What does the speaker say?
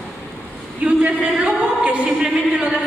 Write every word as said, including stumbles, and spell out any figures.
Y un tercer loco que simplemente lo deja.